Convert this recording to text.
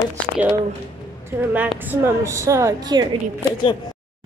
Let's go to the maximum security prison.